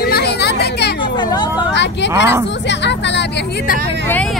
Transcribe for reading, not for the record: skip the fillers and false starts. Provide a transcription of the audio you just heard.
Imagínate que aquí en Cara Sucia hasta las viejitas pequeñas.